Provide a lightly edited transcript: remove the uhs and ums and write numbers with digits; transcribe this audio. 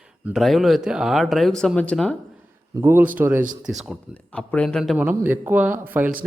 డ్రైవ్లో అయితే ఆ డ్రైవ్కి సంబంధించిన గూగుల్ స్టోరేజ్ తీసుకుంటుంది. అప్పుడు ఏంటంటే మనం ఎక్కువ ఫైల్స్ని.